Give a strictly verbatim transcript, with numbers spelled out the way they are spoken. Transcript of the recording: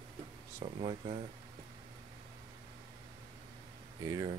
Something like that. Eight or